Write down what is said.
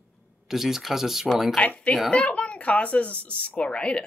Disease causes swelling. I think that one causes scleritis.